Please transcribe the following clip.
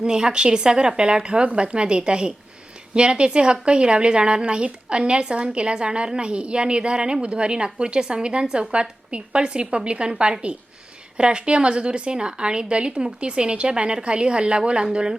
नेहा क्षीरसागर आपल्याला ठळक बातम्या देत आहे. जनतेचे हक्क हिरावले जाणार नाहीत, अन्याय सहन केला जाणार नाही या निर्धाराने बुधवारी नागपूरच्या संविधान चौकात people's Republican party, राष्ट्रीय मजदूर सेना आणि दलित मुक्ती सेनेच्या बॅनरखाली हल्लाबोल आंदोलन.